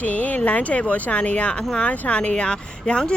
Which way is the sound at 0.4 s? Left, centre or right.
Left.